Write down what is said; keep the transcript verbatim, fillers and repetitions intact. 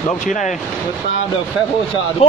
Đồng chí này người ta được phép hỗ trợ.